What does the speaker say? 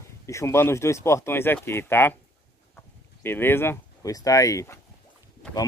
E chumbando os dois portões aqui, tá? Beleza? Pois tá aí. Vamos.